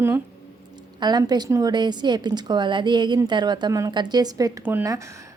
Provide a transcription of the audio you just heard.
అల్లం పేస్ట్ని కూడా వేసి వేపించుకోవాలి. అది వేగిన తర్వాత మనం కట్ చేసి పెట్టుకున్న